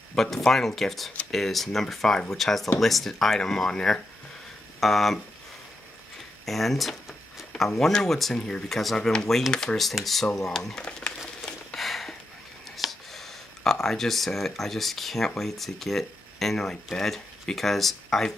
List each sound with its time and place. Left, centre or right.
0.1 s speech: centre
6.4 s speech: centre
9.8 s speech: centre
11.7 s a sound: centre
13.7 s speech: centre